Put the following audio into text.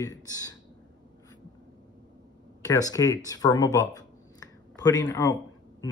Cascades from above, putting out